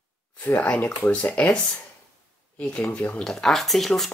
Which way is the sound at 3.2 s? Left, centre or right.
Centre.